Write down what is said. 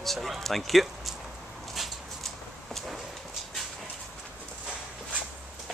Inside. Thank you.